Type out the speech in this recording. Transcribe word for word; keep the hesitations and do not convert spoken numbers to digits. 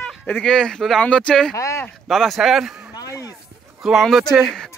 এদিকে তোদের আনন্দ হচ্ছে? দাদা স্যার খুব আনন্দ হচ্ছে।